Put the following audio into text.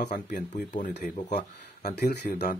Kan pianpui pawh a ni thei bawk a, kan thil thlir dan.